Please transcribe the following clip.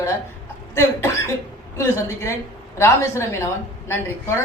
சந்திக்கிறேன். ராமேஸ்வரம் மீனவன். நன்றி. தொடர்ந்து.